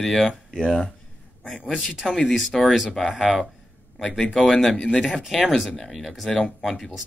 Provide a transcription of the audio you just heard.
Video. Yeah. Like, what did she tell me these stories about how, like, they'd go in them and they'd have cameras in there, you know, because they don't want people.